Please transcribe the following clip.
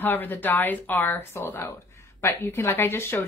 However, the dies are sold out. But you can, like I just showed